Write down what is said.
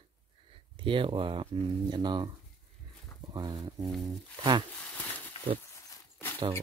Thiab uas nim no uas thaj tuaj rau.